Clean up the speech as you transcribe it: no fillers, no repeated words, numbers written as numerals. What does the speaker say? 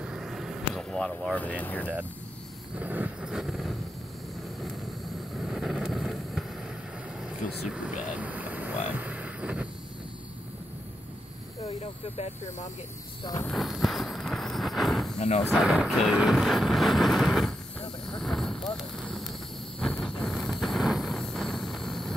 There's a lot of larvae in here, Dad. I feel super bad after a while. Oh, you don't feel bad for your mom getting stung? I know it's not gonna kill you. No, but it hurts like a mother.